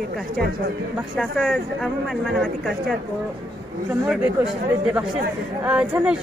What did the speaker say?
ཀལ་ཅར་པོ་དག་ས་ཨ་མུ་མན་མ་ན་ང་ཏི་ཀལ་ཅར་པོ། པྲོ་མོཊ་བེ་ཀོ་ཤིཤ་བེ་དེ་བག་ཤིས། ཆ་ན།